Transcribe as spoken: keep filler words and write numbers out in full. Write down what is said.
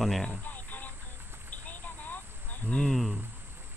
かね。うん。